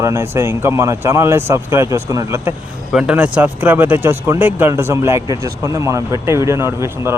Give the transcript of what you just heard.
అనేసి ఇంకా మన ఛానల్ని సబ్స్క్రైబ్ చేసుకున్నట్లయితే వెంటనే సబ్స్క్రైబ్ అయితే చేసుకోండి, గంట సింబల్ యాక్టివేట్ చేసుకోండి. మనం పెట్టే వీడియో నోటిఫికేషన్ ద్వారా.